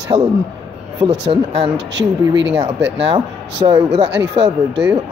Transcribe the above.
Helen Fullerton, and she will be reading out a bit now. So without any further ado,